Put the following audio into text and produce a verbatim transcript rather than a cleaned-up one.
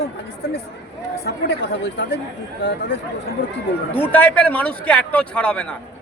পাকিস্তানের সাপোর্টে কথা বলছে, তাদের আহ, তাদের সম্পর্কে কি বলবেন? দু টাইপের মানুষকে একটাও ছাড়াবে না।